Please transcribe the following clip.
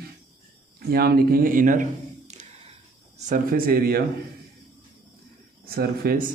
यहाँ हम लिखेंगे inner surface area, surface.